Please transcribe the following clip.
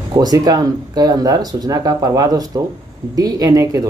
कोशिका के अंदर सूचना का प्रवाह दोस्तों डीएनए के द्वारा।